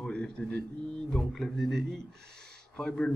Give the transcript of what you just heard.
FDDI, donc la FDDI, Fiber.